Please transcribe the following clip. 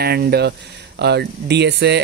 and DSA.